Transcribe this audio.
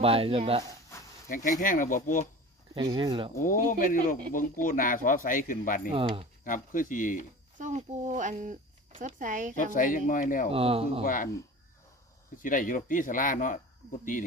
บายแล้วละ แข็งแฮงแล้วบ่ปู่ แข็งแฮงแล้ว โอ้ แม่นอยู่ดอก เบิ่งปู่หน้าสดใสขึ้นบัดนี้ ครับ คือสิ ทรงปู่อันสดใส สดใสจักหน่อยแล้ว คือว่าอัน คือสิได้อยู่ดอกติศาลาเนาะ กุฏิน